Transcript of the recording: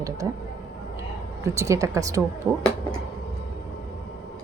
ಇರುತ್ತೆ. ರುಚಿಗೆ ತಕ್ಕಷ್ಟು ಉಪ್ಪು.